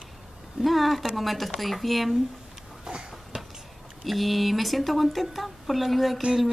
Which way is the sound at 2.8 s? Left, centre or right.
Right.